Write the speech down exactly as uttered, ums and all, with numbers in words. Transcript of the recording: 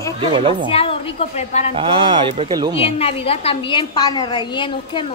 Es que Digo, el humo. Demasiado rico preparan todo. Ah, Yo creo que el humo. Y en Navidad también panes rellenos, que no.